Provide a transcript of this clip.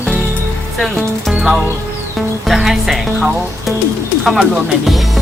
ซึ่งเรา จะให้แสงเขา เข้ามารวมในนี้